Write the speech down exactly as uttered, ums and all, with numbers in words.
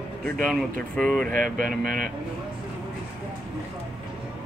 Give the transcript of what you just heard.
They're done with their food, have been a minute.